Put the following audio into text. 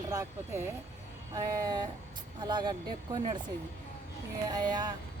రాకపోతే అలాగ డెక్కొని నడిచేది. అయ్యా.